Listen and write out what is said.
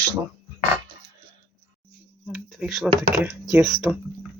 От вийшло таке тісто.